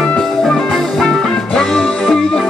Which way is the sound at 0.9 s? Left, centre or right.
Centre.